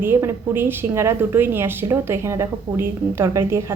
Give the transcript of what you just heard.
দিয়ে, মানে পুরি সিঙ্গারা দুটোই নিয়ে আসছিল। তো এখানে দেখো পুরি তরকারি দিয়ে।